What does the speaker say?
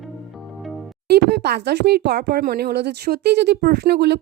এইভাবে 5-10 মিনিট পর পর মনে হলো যে সত্যিই যদি প্রশ্নগুলো